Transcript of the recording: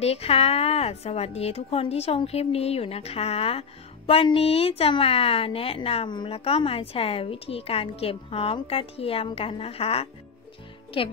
ดีค่ะ สวัสดีทุกคนที่ชมคลิปนี้อยู่นะคะ วันนี้จะมาแนะนำแล้วก็มาแชร์วิธีการเก็บหอมกระเทียมกันนะคะ เก็บ